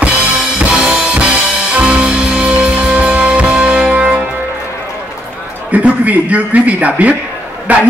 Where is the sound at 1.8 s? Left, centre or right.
Centre.